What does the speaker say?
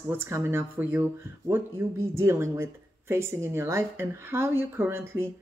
What's coming up for you, what you be dealing with, facing in your life, and how you currently